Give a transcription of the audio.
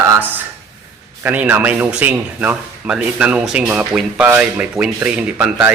Taas. Kanina may nosing, no? Maliit na nosing, mga 0.5, may 0.3, hindi pantay.